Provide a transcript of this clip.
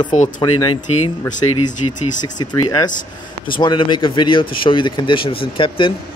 Beautiful 2019 Mercedes GT63S. Just wanted to make a video to show you the conditions it's kept in.